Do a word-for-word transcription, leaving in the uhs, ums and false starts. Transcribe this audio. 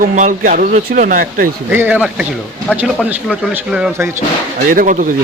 মাল কি আরও ছিল না একটাই ছিল? এই এরকম একটা ছিল, আর ছিল পঞ্চাশ কিলো, চল্লিশ কিলো এরকম সাইজ ছিল। আর এটা কত কেজি?